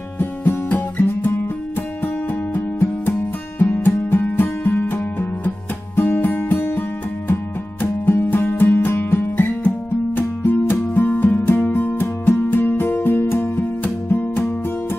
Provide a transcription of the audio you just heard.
(no speech)